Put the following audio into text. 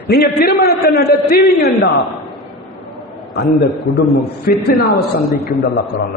நீங்க திருமணத்தை நடத்துவீங்கண்டா அந்த குடும்பம் ஃபித்னாவை சந்திக்கும். அல்லாஹ் குர்ஆன்ல.